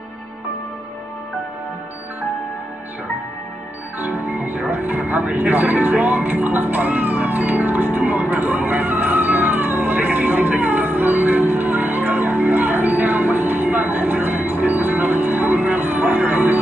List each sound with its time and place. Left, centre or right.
4.0 s music: right